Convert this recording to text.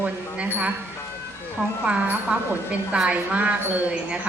นะคะ ท้องฟ้าฟ้าฝนเป็นใจมากเลยนะคะ